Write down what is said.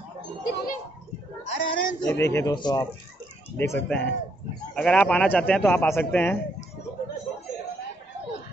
ये देखिए दोस्तों, आप देख सकते हैं। अगर आप आना चाहते हैं तो आप आ सकते हैं।